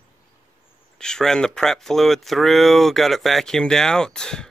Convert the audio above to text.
Just ran the prep fluid through, got it vacuumed out.